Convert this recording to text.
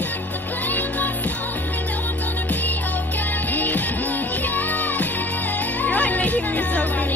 You're like making me so